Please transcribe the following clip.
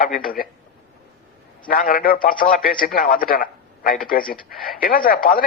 அப்படின்னு இருக்கேன். நாங்க ரெண்டு பேரும் பர்சனலா பேசிட்டு நான் வந்துட்டேன். நைட்டு பேசிட்டு என்ன சார்.